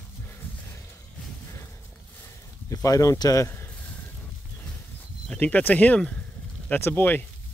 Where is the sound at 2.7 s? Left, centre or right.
Left.